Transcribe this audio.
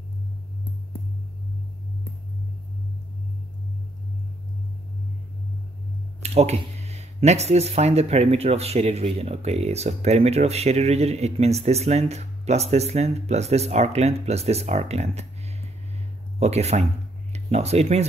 Okay, next is find the perimeter of shaded region. Okay, so perimeter of shaded region, it means this length plus this length plus this arc length plus this arc length. Okay, fine. Now, so it means